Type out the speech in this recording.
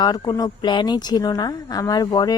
আর কোনো প্ল্যানই ছিল না। আমার বরের।